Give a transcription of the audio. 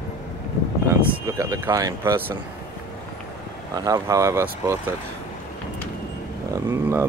and look at the car in person. I have, however, spotted another.